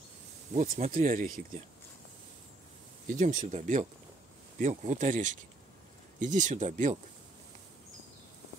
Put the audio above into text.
Вот, смотри, орехи где. Идем сюда, белка. Белка, вот орешки. Иди сюда, белка.